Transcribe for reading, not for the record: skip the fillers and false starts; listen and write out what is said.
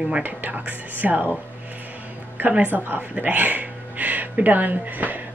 More TikToks, so cut myself off for the day. We're done.